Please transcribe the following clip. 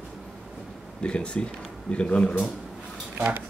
They can see, they can run around.